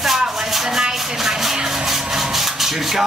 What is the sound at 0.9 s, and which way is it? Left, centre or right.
Speech, centre.